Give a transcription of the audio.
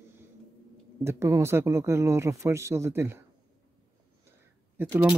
Después vamos a colocar los refuerzos de tela. Esto lo vamos